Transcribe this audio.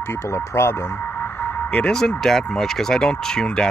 People a problem. It isn't that much because I don't tune that.